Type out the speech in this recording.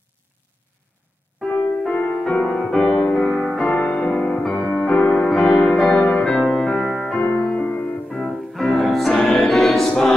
I'm satisfied.